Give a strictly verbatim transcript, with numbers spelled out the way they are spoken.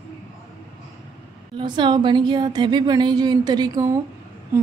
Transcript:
लो सा बन गया, थे भी बनाई जो इन तरीकों।